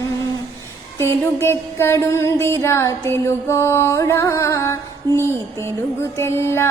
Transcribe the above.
తెలుగెక్కడుందిరా తెలుగోడా, నీ తెలుగు తెల్ల.